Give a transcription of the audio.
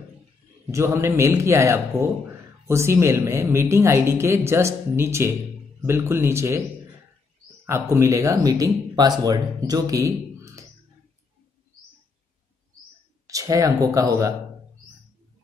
जो हमने मेल किया है आपको, उसी मेल में मीटिंग आईडी के जस्ट नीचे, बिल्कुल नीचे आपको मिलेगा मीटिंग पासवर्ड, जो कि 6 अंकों का होगा।